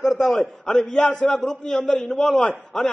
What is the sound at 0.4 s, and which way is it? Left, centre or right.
A man's voice, centre.